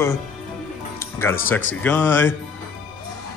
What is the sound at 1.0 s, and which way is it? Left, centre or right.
Music, centre.